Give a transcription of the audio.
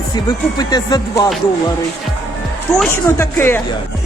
Ви купите за 2 долари. Точно таке.